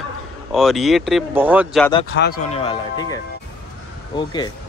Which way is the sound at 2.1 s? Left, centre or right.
Left.